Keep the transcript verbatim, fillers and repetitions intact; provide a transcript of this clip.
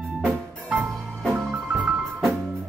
(no speech)